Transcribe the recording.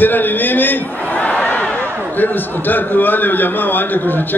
Tena ni nini? Kwa hivyo sikutaki wale jamaa waende kuchochea.